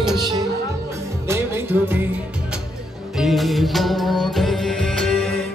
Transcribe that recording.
نمی‌دونی دیوانه.